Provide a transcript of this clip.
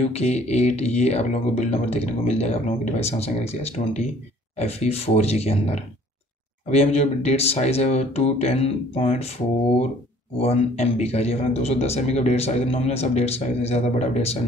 WK8 ये आप लोगों को बिल्ड नंबर देखने को मिल जाएगा आप लोगों के device Samsung Galaxy S20 FE 4G के अंदर। अभी हम जो अपडेट साइज़ है वो 210.41 MB का जी, अपना 210 MB का अपडेट साइज़ है। नॉर्मल अपडेट साइज़ है, ज़्यादा बड़ा अपडेट साइज़।